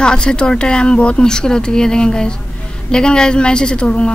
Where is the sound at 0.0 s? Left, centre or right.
Centre.